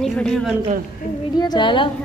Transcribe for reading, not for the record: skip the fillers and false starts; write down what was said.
Video बंद करो। Video तो चलो।